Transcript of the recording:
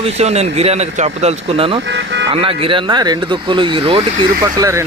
విషయం నేను గిరన్నకు చెప్పదలుచుకున్నాను. అన్న గిరన్న, రెండు దుక్కులు ఈ రోడ్డుకి ఇరుపక్కల రెండు.